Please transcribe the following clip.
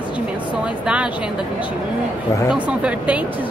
Dimensões da Agenda 21. Então são vertentes.